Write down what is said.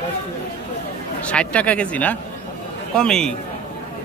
60 টাকা কেজি না? কমই।